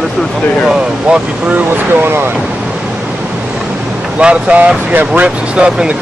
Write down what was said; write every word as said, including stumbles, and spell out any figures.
Let's see what you do here. Uh, walk you through what's going on. A lot of times you have rips and stuff in the